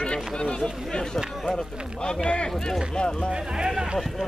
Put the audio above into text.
Барате на мага, ла, ла.